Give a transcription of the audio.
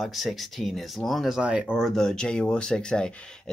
16, as long as I, or the JU06A,